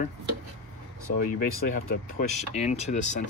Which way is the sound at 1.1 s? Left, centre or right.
Left.